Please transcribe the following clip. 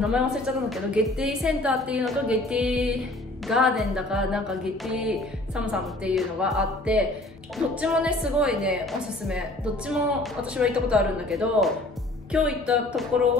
名前忘れちゃったんだけど、ゲッティセンターっていうのとゲッティガーデンだかなんかゲッティサムサムっていうのがあって、どっちもねすごいねおすすめ。どっちも私は行ったことあるんだけど、今日行ったところ。